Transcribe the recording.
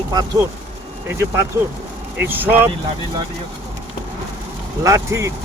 পাথর, এই যে পাথর, এই সব লাঠি,